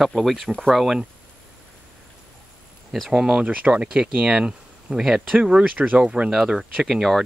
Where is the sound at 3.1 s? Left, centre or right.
Centre.